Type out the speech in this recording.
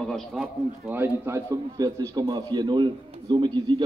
Strafpunkt frei, die Zeit 45,40, somit die Sieger.